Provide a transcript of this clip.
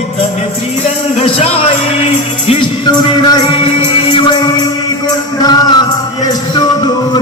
ಶ್ರೀರಂಗಶಾಯಿ. ಇಷ್ಟು ದಿನ ಈ ವೈಕುಂಠ ಎಷ್ಟು ದೂರ.